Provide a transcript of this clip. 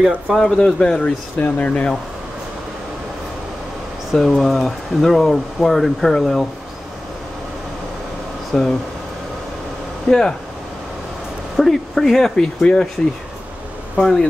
We got 5 of those batteries down there now. So, and they're all wired in parallel. So, yeah, pretty happy. We actually finally